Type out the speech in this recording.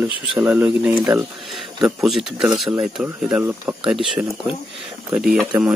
লৈছোঁ। চেলাই লৈ কিনে এইডাল পজিটিভডাল আছে লাইটৰ, সেইডাল অলপ পাকাই দিছোঁ এনেকৈ। পাকাই দি ইয়াতে মই।